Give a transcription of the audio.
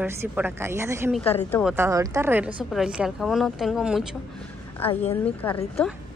A ver si por acá. Ya dejé mi carrito botado. Ahorita regreso, pero el que al cabo no tengo mucho ahí en mi carrito.